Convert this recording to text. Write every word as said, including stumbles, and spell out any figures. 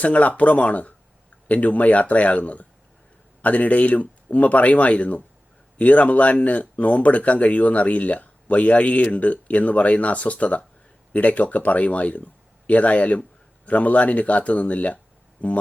ദിവസങ്ങളപ്പുറമാണ് എൻ്റെ ഉമ്മ യാത്രയാകുന്നത്. അതിനിടയിലും ഉമ്മ പറയുമായിരുന്നു, ഈ റമദാനിന് നോമ്പെടുക്കാൻ കഴിയുമെന്നറിയില്ല, വയ്യാഴികയുണ്ട് എന്ന് പറയുന്ന അസ്വസ്ഥത ഇടയ്ക്കൊക്കെ പറയുമായിരുന്നു. ഏതായാലും റമദാനിന് കാത്തു നിന്നില്ല ഉമ്മ.